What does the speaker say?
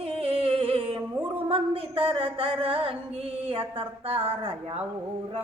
ಮೂರು ಮಂದಿ ತರ ತರ ಅಂಗಿಯ ತರ್ತಾರ ಯಾವೂರ.